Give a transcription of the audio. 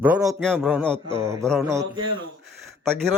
Brown out nga, brown out. Oh, brown out. Yan, oh. Taghirap.